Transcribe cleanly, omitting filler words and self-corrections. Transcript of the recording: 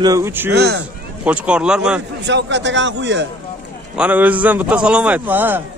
300 qo'chqorlar mana. Shavkat akani qo'yi. Mana o'zingizdan bitta salom ayt. Ha.